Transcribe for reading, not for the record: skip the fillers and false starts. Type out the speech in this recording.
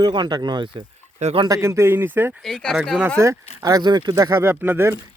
Contact নেওয়া হয়েছে। Contact কিন্তু এই নিচে আরেকজন আছে, আরেকজন একটু দেখাবে আপনাদের।